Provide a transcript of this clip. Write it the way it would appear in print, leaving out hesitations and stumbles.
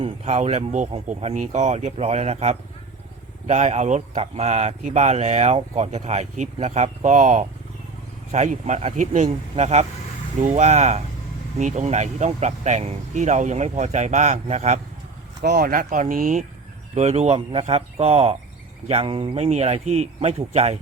เทาแลมโบของผมคันนี้ก็เรียบร้อยแล้วนะครับ ได้เอารถกลับมาที่บ้านแล้วก่อนจะถ่ายคลิปนะครับ ก็ ใช้อยู่ประมาณอาทิตย์หนึ่งนะครับ ดูว่ามีตรงไหนที่ต้องปรับแต่งที่เรายังไม่พอใจบ้างนะครับ ก็ณตอนนี้โดยรวมนะครับ ก็ยังไม่มีอะไรที่ไม่ถูกใจ